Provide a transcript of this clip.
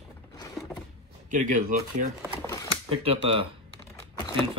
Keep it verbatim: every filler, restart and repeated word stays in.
Get a good look here. Picked up a